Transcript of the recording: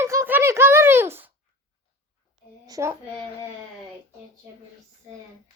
Kalkanı kalırız. Şu an Efe geçebilsin.